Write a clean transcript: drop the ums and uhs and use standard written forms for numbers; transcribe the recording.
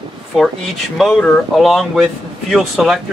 for each motor, along with fuel selector